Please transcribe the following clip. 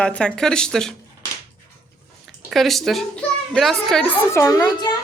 Zaten karıştır. Karıştır. Biraz karışsın sonra.